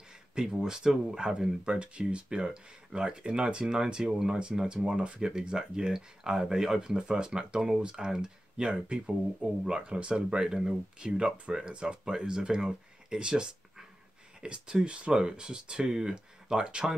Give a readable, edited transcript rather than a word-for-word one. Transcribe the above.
People were still having bread queues, you know, like in 1990 or 1991, I forget the exact year, they opened the first McDonald's, and, you know, people all like kind of celebrated and they all queued up for it and stuff. But it was a thing of, it's too slow. It's just too, like, China.